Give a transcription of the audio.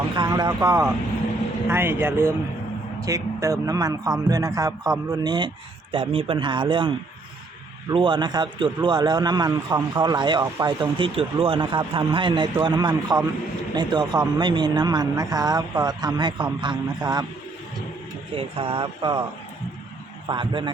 ครั้งแล้วก็ ให้อย่าลืมเช็คเติมน้ำมันคอมด้วยนะครับ คอมรุ่นนี้จะมีปัญหาเรื่อง รั่วนะครับ จุดรั่วแล้วน้ำมันคอมเขาไหลออกไปตรงที่จุดรั่วนะครับทำให้ในตัวน้ำมันคอมในตัวคอมไม่มีน้ำมันนะครับ ก็ทำให้คอมพังนะครับ โอเคครับก็ ฝากด้วยนะ